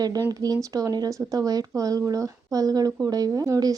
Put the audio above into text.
Red and green stone ಇರೋ ಸುತ್ತ white ಪರ್ಲ್ಗಳು ಕೂಡ ಇವೆ ನೋಡಿ.